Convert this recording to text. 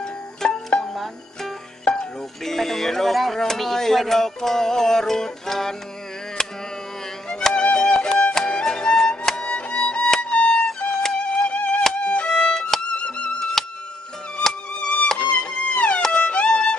ระวังร้อน โลกดีโลกร้ายเราก็รู้ทัน